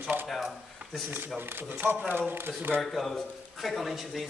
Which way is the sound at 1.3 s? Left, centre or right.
Right.